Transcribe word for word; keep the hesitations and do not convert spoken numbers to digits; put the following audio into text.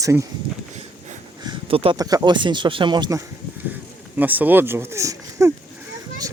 Осінь. То та така осінь, що ще можна насолоджуватись.